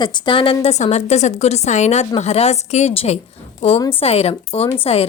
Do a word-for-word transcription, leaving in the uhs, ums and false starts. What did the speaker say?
సచ్చిదానంద సమర్థ సద్గురు సాయినాథ్ మహారాజ్ కి జై. ఓం సాయిరామ్, ఓం సాయిరామ్.